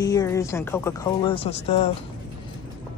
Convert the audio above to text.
Beers and Coca-Colas and stuff.